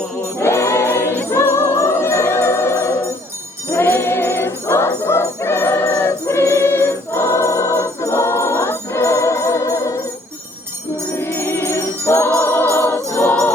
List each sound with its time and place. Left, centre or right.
0.3 s music: left
3.7 s jingle bell: left
11.1 s music: left